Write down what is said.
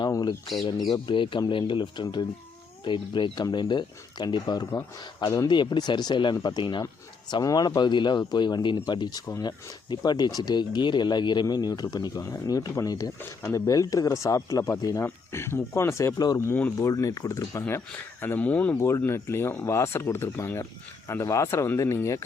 உங்களுக்கு கண்டிப்பாக brake complaint, left and right brake complaint கண்டிப்பாக இருக்கும். அது வந்து எப்படி சரி செய்யலான்னு பார்த்தீங்கன்னா, சமமான பகுதியில் போய் வண்டி நிப்பாட்டி வச்சுக்கோங்க. நிப்பாட்டி வச்சுட்டு கீர் எல்லா கீரையுமே நியூட்ரு பண்ணிக்கோங்க. நியூட்ரு பண்ணிவிட்டு அந்த பெல்ட் இருக்கிற சாஃப்ட்டில் பார்த்தீங்கன்னா முக்கோண ஷேப்பில் ஒரு 3 போல்டு நெட் கொடுத்துருப்பாங்க. அந்த 3 போல்டு நெட்லேயும் வாசர் கொடுத்துருப்பாங்க. அந்த வாசரை வந்து நீங்கள்